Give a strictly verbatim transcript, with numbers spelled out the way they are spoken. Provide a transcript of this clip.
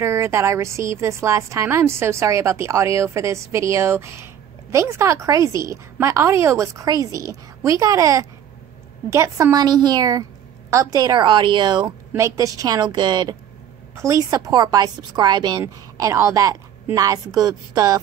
That I received this last time. I'm so sorry about the audio for this video. Things got crazy. My audio was crazy. We gotta get some money here, update our audio, make this channel good. Please support by subscribing and all that nice good stuff.